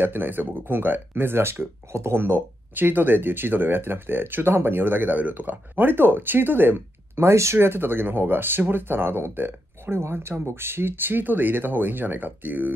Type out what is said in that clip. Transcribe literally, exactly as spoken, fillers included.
やってないんですよ、僕。今回。珍しく。ほとんど。チートデーっていうチートデーをやってなくて、中途半端に夜だけ食べるとか。割とチートデー毎週やってた時の方が絞れてたなと思って。これワンチャン僕、チートデー入れた方がいいんじゃないかっていう。